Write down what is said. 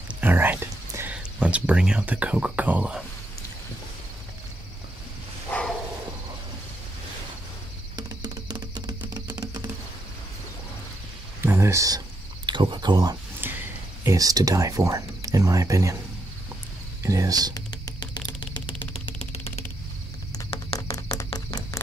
All right, let's bring out the Coca-Cola. Now this Coca-Cola is to die for, in my opinion. It is.